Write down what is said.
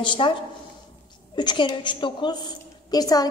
Gençler. 3 kere 3 9. Bir tane.